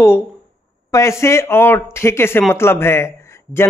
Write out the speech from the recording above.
पैसे और ठेके से मतलब है।